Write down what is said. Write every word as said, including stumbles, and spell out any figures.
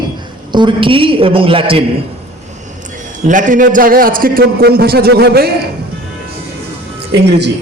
তুর্কি এবং ল্যাটিন। ল্যাটিনের জায়গায় আজকে কোন কোন ভাষা যোগ হবে? ইংরেজি।